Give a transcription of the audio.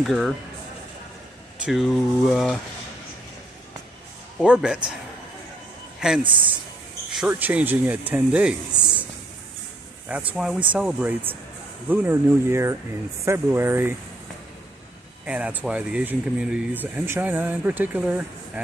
To orbit, hence shortchanging it 10 days. That's why we celebrate Lunar New Year in February, and that's why the Asian communities, and China in particular,